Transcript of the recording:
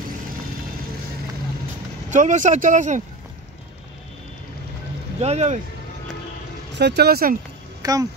চলবে স্যার, চলে আসেন, যাওয়া যাবে স্যার, চলে আসেন, কাম।